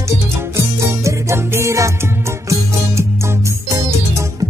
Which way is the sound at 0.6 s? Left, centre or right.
Right.